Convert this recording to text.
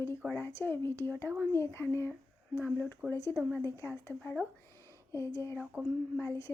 তৈরি করা আছে, ওই ভিডিওটাও আমি এখানে আপলোড করেছি, তোমরা দেখে আসতে পারো। এই যে এরকম বালিশের।